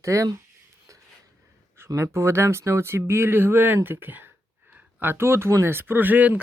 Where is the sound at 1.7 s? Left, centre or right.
Right.